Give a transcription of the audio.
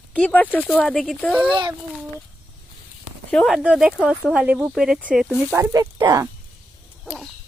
কি পারছো সোহা দেখি তো? লেবু। সোহার্দ দেখো, সোহা লেবু পেরেছে, তুমি পারবে একটা?